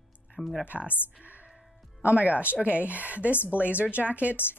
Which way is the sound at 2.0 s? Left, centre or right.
Right.